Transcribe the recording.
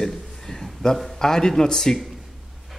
That I did not seek.